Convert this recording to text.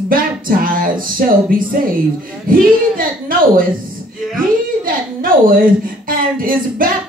Baptized shall be saved. He that knoweth and is baptized.